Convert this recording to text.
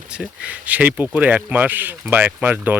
সেই পুকুরে 1 মাস বা 1 মাস 10।